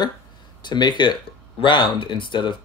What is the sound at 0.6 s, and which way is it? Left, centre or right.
Speech, left.